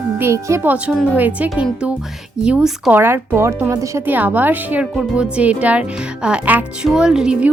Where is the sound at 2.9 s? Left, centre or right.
Right; by 7.3 s centre.